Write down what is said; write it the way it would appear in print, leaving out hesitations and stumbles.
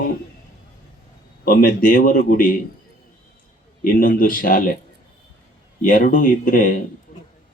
ಒಮ್ಮೆ ದೇವರ ಗುಡಿ, ಇನ್ನೊಂದು ಶಾಲೆ, ಎರಡೂ ಇದ್ದರೆ.